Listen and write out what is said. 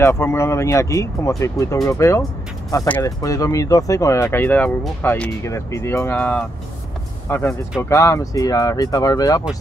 La Fórmula 1 venía aquí como circuito europeo, hasta que después de 2012, con la caída de la burbuja y que despidieron a Francisco Camps y a Rita Barberá, pues